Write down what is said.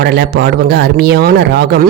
பாடலை பாடுவாங்க. அருமையான ராகம்.